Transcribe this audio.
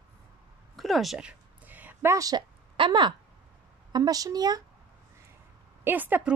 Closure. باشە، ئەمە ئەم بەشە نییە ئێستا.